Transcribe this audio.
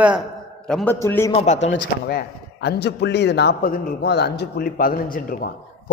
ரொம்ப துல்லியமாக பார்த்தோம்னு வச்சுக்கோங்க, 5 புள்ளி இது 40ன்னு இருக்கும், அது 5.15ன்னு இருக்கும்.